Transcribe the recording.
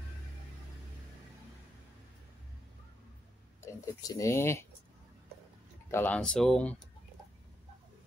Kita intip sini. Kita langsung.